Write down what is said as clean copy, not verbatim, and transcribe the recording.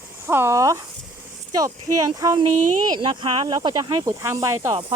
ขอ จบเพียงเท่านี้นะคะ แล้วก็จะให้ปุ๋ยทางใบต่อเพราะ